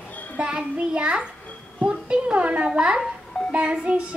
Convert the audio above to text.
That we are putting on our dancing.